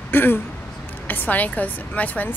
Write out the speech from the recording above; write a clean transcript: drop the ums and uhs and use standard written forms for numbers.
It's funny because my twin